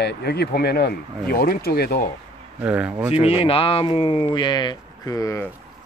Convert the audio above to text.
여기 보면은 이 오른쪽에도 예, 지금 이 나무의 그